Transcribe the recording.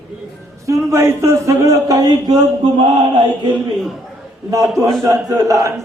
सुनबाईचं सगळं काही गप गुमान ऐकेल मी. नातवंडांचं लहान.